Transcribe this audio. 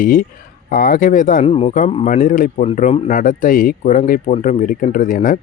ஆகவேதான் முகம் மனிதர்களைப் போன்றும் நடத்தை குரங்கை போன்றும் இருக்கின்றது என.